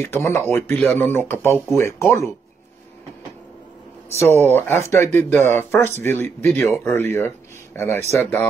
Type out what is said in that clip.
Ka manaʻo e pili ana no ka paukū 3. So after I did the first video earlier, and I sat down.